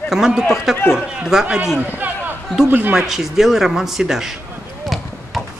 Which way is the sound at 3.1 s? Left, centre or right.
Centre.